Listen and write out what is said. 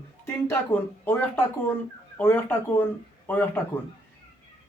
তিনটা কোণ, অউ একটা কোণ, অউ একটা কোণ, অউ একটা কোণ।